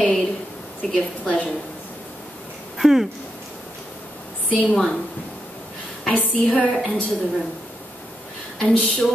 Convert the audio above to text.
Paid to give pleasure. Scene one. I see her enter the room. And sure.